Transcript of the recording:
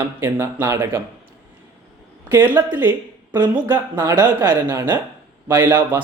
എന്ന നാടകം. കേരളത്തിലെ പ്രമുഖ നാടകകാരനാണ് വയലാ.